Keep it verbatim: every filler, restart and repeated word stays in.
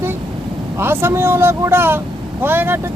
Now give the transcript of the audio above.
ఆ సమయంలో కూడా కోయగట్టు.